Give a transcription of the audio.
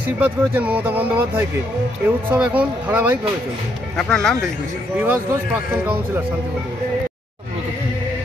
আশীর্বাদ করেছেন মমতা বন্দ্যোপাধ্যায়কে। এই উৎসব এখন ধারাবাহিকভাবে চলছে। আপনার নাম ডেজিগনেশন? বিভাস ঘোষ, প্রাক্তন কাউন্সিলর, শান্তিপুর।